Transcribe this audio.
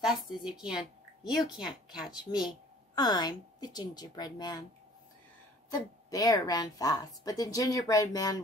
Fast as you can. You can't catch me. I'm the gingerbread man. The bear ran fast, but the gingerbread man